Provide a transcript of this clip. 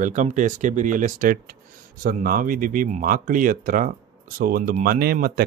Welcome to SKB Real Estate. So ನಾವಿದ್ದೀವಿ ಮಾಕ್ಳಿ ಹತ್ರ. So ಒಂದು ಮನೆ ಮತ್ತು